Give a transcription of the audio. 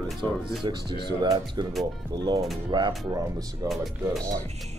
It's 60, so that's going to go below and wrap around the cigar like this.